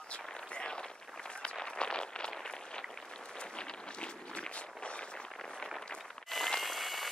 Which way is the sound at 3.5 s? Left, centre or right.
Left.